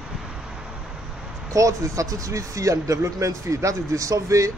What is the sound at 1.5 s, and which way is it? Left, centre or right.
Speech, right.